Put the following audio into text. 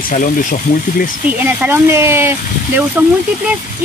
Salón de Usos Múltiples. Sí, en el Salón de Usos Múltiples.